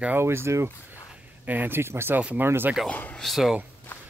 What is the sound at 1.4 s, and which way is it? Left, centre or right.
Speech, right.